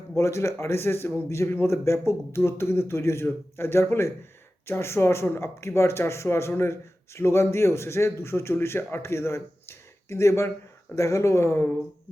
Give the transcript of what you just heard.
বলা চলে আরএসএস এবং বিজেপির মধ্যে ব্যাপক দূরত্ব কিন্তু তৈরি হয়েছিল, আর যার ফলে 400 আসন, আপকি বার 400 আসনের স্লোগান দিয়েও শেষে 240-এ আটকে যেতে হয়। কিন্তু এবার দেখা গেলো।